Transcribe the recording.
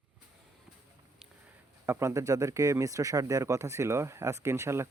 আপনাদের যাদেরকে মিশ্র সার দেওয়ার কথা ছিল, আজকে ইনশাল্লাহ।